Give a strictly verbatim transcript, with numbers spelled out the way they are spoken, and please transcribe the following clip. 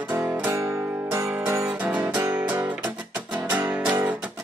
(no speech)